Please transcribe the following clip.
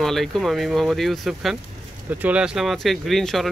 আলাইকুম, আমি মোহাম্মদ ইউসুফ খান। তো চলে আসলাম আজকে গ্রিন।